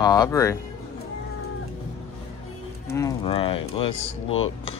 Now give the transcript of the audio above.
Aubrey. All right, let's look.